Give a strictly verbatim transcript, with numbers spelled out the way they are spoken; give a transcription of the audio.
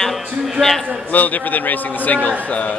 Yeah. A little different than racing the singles. Uh,